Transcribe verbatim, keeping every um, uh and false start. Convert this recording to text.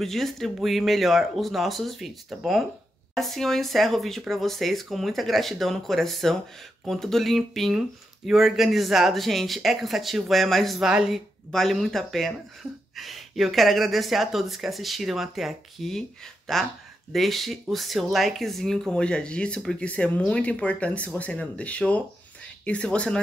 Distribuir melhor os nossos vídeos, tá bom? Assim eu encerro o vídeo pra vocês com muita gratidão no coração, com tudo limpinho e organizado. Gente, é cansativo, é, mas vale, vale muito a pena. E eu quero agradecer a todos que assistiram até aqui, tá? Deixe o seu likezinho, como eu já disse, porque isso é muito importante se você ainda não deixou. E se você não